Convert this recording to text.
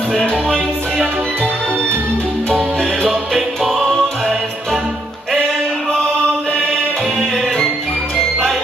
Consecuencia de lo que en moda está el bodeguero.